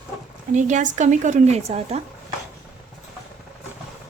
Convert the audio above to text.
आणि गॅस कमी करून घ्यायचा आता.